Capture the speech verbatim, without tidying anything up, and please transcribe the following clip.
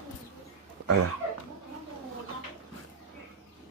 À.